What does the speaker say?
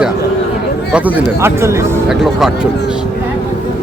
কত দিলেন? 48। 1,48,000।